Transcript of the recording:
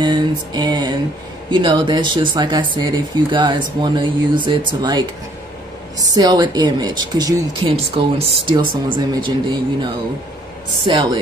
And you know, that's just like I said, if you guys want to use it to like sell an image, because you can't just go and steal someone's image and then, you know, sell it.